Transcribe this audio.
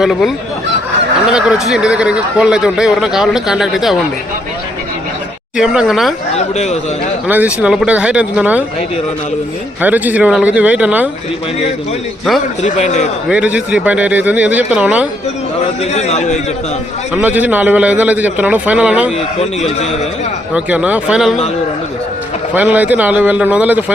Available. అన్న దగ్గర వచ్చేసి ఇంటి దగ్గర ఇంకా కోళ్ళు అయితే ఉంటాయి. ఎవరైనా కావాలంటే కాంటాక్ట్ అయితే అవ్వండి. ఏం రంగన్నా? అన్న తీసి నలుపు. హైట్ ఎంత ఉందన్నా? హైట్ 24 ఉంది. హైట్ వచ్చేసి 24 ఉంది. వెయిట్ అన్న? 3.8 ఉంది. 3.8. వెయిట్ వచ్చేసి 3.8 అవుతుంది. ఎంత చెప్తున్నావు అన్న? ధర వచ్చేసి 4,500 చెప్తాను. అన్న వచ్చేసి 4500 అయితే చెప్తున్నాను. ఫైనల్ అన్న? ఈ కొన్ని గెలిచినది. ఓకే అన్న, ఫైనల్? 4,2 చేస్తాను. ఫైనల్ అయితే 4200 అయితే.